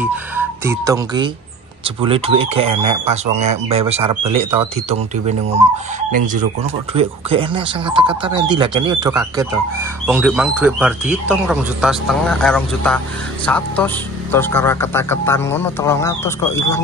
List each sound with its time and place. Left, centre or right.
0.0 s a man's voice: centre